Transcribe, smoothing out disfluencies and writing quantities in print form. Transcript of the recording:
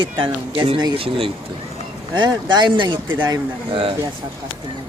Gitti anam, gezmeye gitti. Kimle gitti? He? Dayımla gitti, dayımla. Biraz sapkattım.